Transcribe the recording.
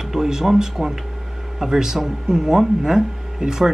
2 ohms quanto a versão 1 ohm, né? Ele fornece.